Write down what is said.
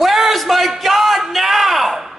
Where is my God now?